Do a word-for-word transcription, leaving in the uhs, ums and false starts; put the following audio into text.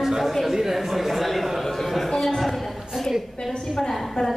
Ok. En la salida, ok, pero sí para, para.